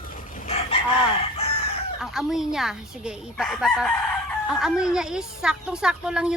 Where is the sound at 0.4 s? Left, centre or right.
Centre.